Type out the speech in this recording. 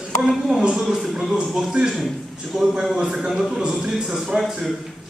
Хіба не було можливості впродовж 2 тижнів, чи коли появилася кандидатура, зустрітися з фракцією?